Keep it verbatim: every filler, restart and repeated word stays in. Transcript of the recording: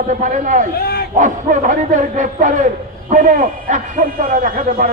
পারে নাই, অস্ত্রধারীদের গ্রেপ্তারের কোন অ্যাকশন তারা দেখাতে পারে।